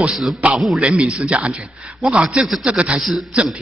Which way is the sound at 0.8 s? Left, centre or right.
Right.